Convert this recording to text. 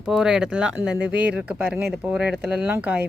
போகிற இடத்துலலாம் இந்த வேர் இருக்குது பாருங்கள், இது போகிற இடத்துலலாம் காய்.